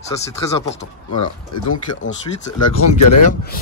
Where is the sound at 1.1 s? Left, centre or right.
Left.